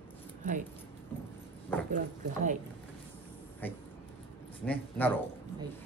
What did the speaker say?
はい。ブラック。ブラック、はい。はい。ですね。 Narrow。はい。